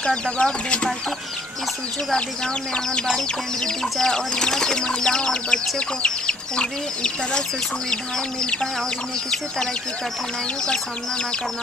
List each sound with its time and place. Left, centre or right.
0.0 s speech: left
2.1 s speech: left